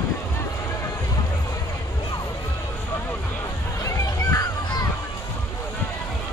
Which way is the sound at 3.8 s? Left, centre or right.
Left.